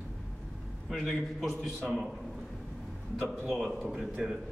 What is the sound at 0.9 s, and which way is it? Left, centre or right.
Speech, centre.